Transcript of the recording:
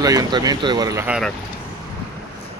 El Ayuntamiento de Guadalajara.